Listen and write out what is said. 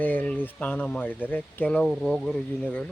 ಸ್ನಾನ ಮಾಡಿದರೆ ಕೆಲವು ರೋಗ ರುಜಿನಗಳು.